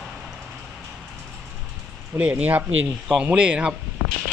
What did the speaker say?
มูเล่นี่ครับนี่กล่องมูเล่นะครับ